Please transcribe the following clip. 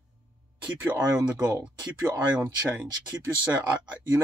Keep your eye on the goal. Keep your eye on change. Keep your say, you know.